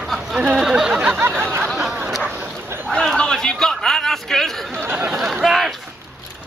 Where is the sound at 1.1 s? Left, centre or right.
Right.